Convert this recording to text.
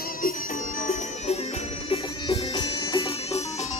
(no speech)